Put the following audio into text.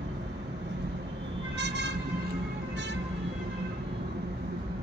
(no speech)